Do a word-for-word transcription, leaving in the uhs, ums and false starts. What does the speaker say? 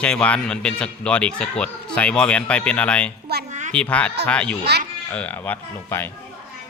ใช่วันมันเป็นสะดอเด็กสะกด ใส่วอแหวนไปเป็นอะไร วัน ที่พระพระอยู่ เออเอาวัดลงไป